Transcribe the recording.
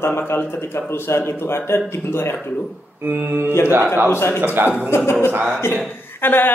Pertama kali ketika perusahaan itu ada dibentuk HR dulu. Yang ketika Nggak tahu sih, perusahaan itu tergantung perusahaannya. Ada.